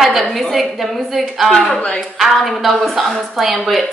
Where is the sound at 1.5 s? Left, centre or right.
Centre.